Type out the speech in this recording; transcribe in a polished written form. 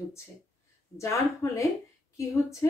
হচ্ছে, যার ফলে কি হচ্ছে?